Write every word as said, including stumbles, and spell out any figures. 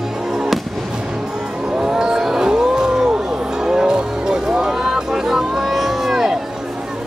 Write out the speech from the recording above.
おー、すごいすごい。これかっこいい。